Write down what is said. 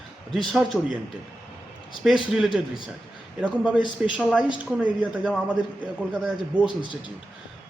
Research oriented, space related research, এরকমভাবে specialised কোনো এরিয়াতে, যেমন আমাদের কলকাতায় আছে বোস ইনস্টিটিউট।